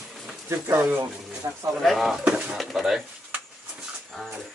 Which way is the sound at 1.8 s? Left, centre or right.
Centre.